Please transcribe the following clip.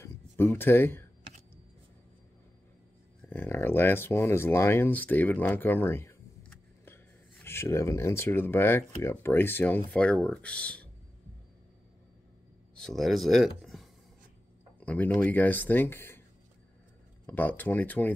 Boutte. And our last one is Lions, David Montgomery. Should have an insert to the back. We got Bryce Young Fireworks. So that is it. Let me know what you guys think about 2023.